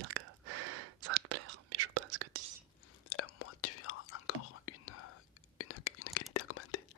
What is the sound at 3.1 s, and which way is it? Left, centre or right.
Whispering, left.